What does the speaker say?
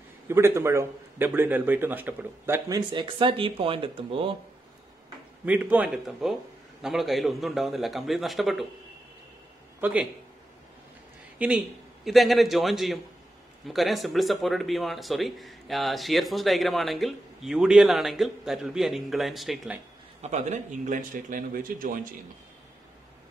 ഇവിടെ എത്തുമ്പോഴോ W into L by 2 നഷ്ടപ്പെടും. That means exact ഈ പോയിന്റ് എത്തുമ്പോൾ, മിഡ് പോയിന്റ് എത്തുമ്പോൾ നമ്മുടെ കയ്യിൽ ഒന്നും ഉണ്ടാവുന്നില്ല, കംപ്ലീറ്റ് നഷ്ടപ്പെട്ടു. ഓക്കെ, ഇനി ഇതെങ്ങനെ ജോയിൻ ചെയ്യും? നമുക്കറിയാം, simple supported beam ആണ്, sorry, shear force diagram ആണെങ്കിൽ, UDL ആണെങ്കിൽ that will be an inclined straight line. അപ്പൊ അതിന് incline straight line ഉപയോഗിച്ച് ജോയിൻ ചെയ്യുന്നു.